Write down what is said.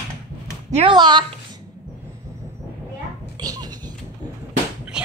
You're locked. Yeah.